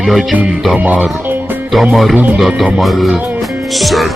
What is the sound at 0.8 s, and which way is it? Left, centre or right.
Speech, right.